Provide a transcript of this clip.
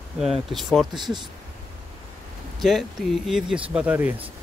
της φόρτισης και οι ίδιες οι μπαταρίες.